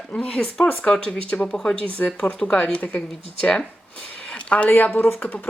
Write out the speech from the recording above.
Nie jest polska oczywiście, bo pochodzi z Portugalii, tak jak widzicie. Ale ja borówkę po